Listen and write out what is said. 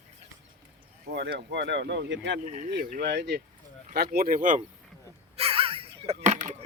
พอแล้วพอแล้วเราเฮ็ดงานอยู่นี่ไว้ดิ ตักหมดให้พร้อม